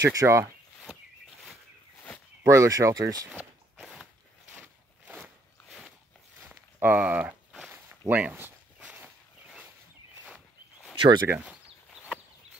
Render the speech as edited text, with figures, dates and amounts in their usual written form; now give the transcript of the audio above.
Chickshaw, broiler shelters, lambs. Chores again.